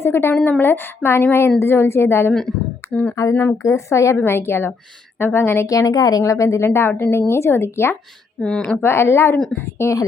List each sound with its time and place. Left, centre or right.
0.0 s a woman's voice: left
2.9 s speech: left
3.6 s a woman's voice: left
4.2 s a woman's voice: left
5.6 s speech: left
6.7 s speech: left
8.4 s a woman's voice: centre
8.8 s speech: left